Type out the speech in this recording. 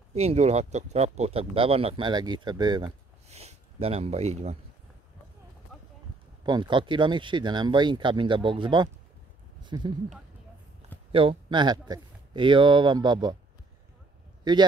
Indulhattok, trappoltak, be vannak melegítve bőven. De nem baj, így van. Pont kakila Miksi, de nem baj, inkább mint a boxba. Jó, mehettek. Jó van, baba. Ügyes.